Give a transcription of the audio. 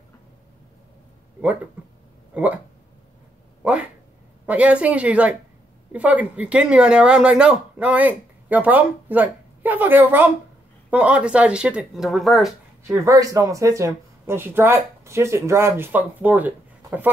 What? What? What? I'm like, yeah, I seen you. She's like, you kidding me right now, right? I'm like, no, I ain't. You got a problem? He's like, yeah, I fucking have a problem. My aunt decides to shift it into reverse. She reversed it, almost hits him. Then she shifts it and drives and just fucking floors it. My